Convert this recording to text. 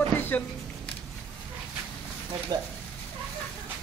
Competition. Mbak.